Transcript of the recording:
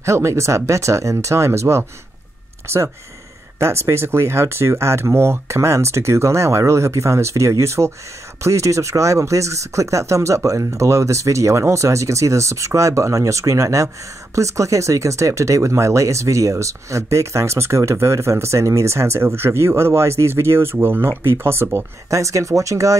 Help make this app better in time as well. So that's basically how to add more commands to Google Now. I really hope you found this video useful. Please do subscribe and please click that thumbs up button below this video. And also, as you can see, there's a subscribe button on your screen right now. Please click it so you can stay up to date with my latest videos. And a big thanks must go to Vodafone for sending me this handset over to review. Otherwise, these videos will not be possible. Thanks again for watching, guys.